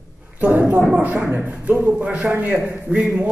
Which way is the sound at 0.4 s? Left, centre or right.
Right.